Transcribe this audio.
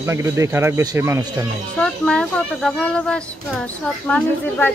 আপনাকে একটু দেখা রাখবে সেই মানুষটা নাই। সৎ মায়ে কতটা ভালোবাসবা, সৎ মা নিজের বাড়ি।